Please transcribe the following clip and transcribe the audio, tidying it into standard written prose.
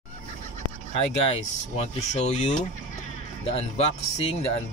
Hi guys, want to show you the unboxing.